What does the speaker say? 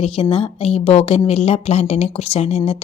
ഇരിക്കുന്ന ഈ ബോഗൻവില്ല പ്ലാന്റിനെ കുറിച്ചാണ് ഇന്നത്തെ.